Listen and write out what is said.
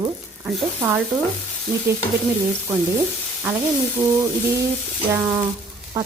అంటే సాల్ట్ మీ టేస్ట్ బట్టి మీరు వేసుకోండి. అలాగే మీకు ఇది.